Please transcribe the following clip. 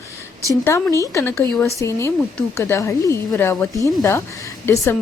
ಚಿಂತಾಮಣಿ ಕನಕ ಯುವ ಸೇನೆ ಮುತ್ತೂಕದಹಳ್ಳಿ ಇವರ ವತಿಯಿಂದ ಡಿಸೆಂಬರ್.